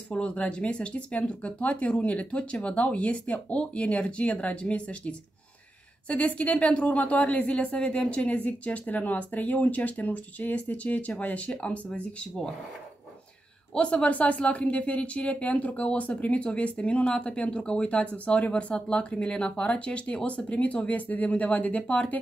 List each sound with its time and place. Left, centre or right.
0.1 s speech: left
13.7 s speech: left